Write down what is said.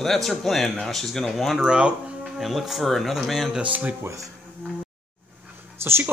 That's her plan now. She's going to wander out and look for another man to sleep with. So she goes.